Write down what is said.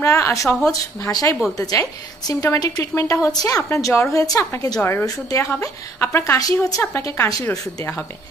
আমরা সহজ ভাষায় বলতে চাই, সিমটোম্যাটিক ট্রিটমেন্টটা হচ্ছে আপনার জ্বর হয়েছে, আপনাকে জ্বরের ওষুধ দেওয়া হবে, আপনার কাশি হচ্ছে, আপনাকে কাশির ওষুধ দেওয়া হবে।